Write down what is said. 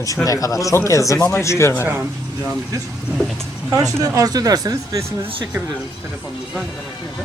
Şimdiye kadar. Çok Orası da gezdim ama hiç eski bir görmedim. Camidir. Evet. Karşıda arzu ederseniz resminizi çekebilirim telefonunuzdan ya da makineden.